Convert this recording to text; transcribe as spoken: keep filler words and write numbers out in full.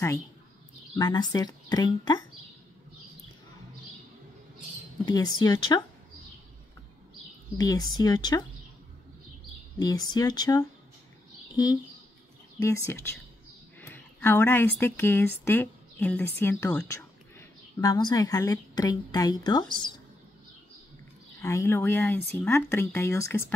Ahí van a ser treinta, dieciocho, dieciocho, dieciocho y dieciocho. Ahora este que es de el de ciento ocho. Vamos a dejarle treinta y dos. Ahí lo voy a encimar, treinta y dos que es para